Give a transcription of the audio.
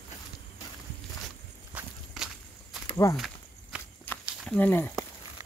Vâng. Nê, nê.